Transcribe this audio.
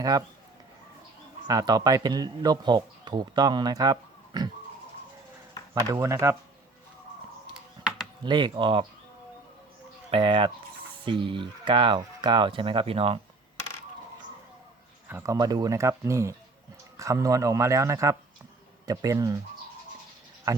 ครับ ต่อไปเป็นลบ6ถูกต้องนะครับ มาดูนะครับ เลขออก 8 4 9 9 ใช่ไหมครับพี่น้อง ก็มาดูนะครับนี่ คำนวณออกมาแล้วนะครับ จะเป็น